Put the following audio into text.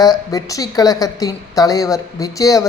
வெற்றிக் கழகத்தின் தலைவர் விஜய்.